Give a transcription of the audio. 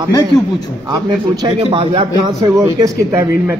मैं क्यों पूछूं? आपने पूछा कि बाजियाब कहाँ से हुआ, किसकी तहवील में?